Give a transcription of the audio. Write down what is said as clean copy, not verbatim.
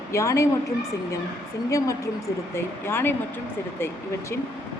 யானை மற்றும் சிங்கம், சிங்கம் மற்றும் சிறுத்தை, யானை மற்றும் சிறுத்தை இவற்றின்.